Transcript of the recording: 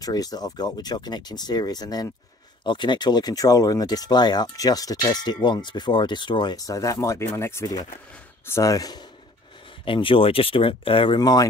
Batteries that I've got, which I'll connect in series, and then I'll connect all the controller and the display up just to test it once before I destroy it. So that might be my next video. So enjoy. Just a reminder.